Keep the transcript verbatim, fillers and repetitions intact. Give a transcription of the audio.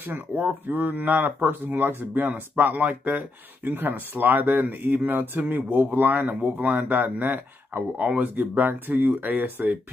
Or if you're not a person who likes to be on the spot like that, you can kind of slide that in the email to me, wolflion at wolflion dot net. I will always get back to you A S A P.